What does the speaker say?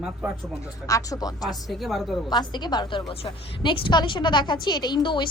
মাত্র 850 টাকা। 850। 5 থেকে 12-13 বছর। 5 থেকে 12-13 বছর। নেক্সট কালেকশনটা দেখাচ্ছি, এটা ইন্দো।